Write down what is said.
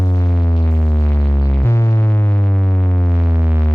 (no speech)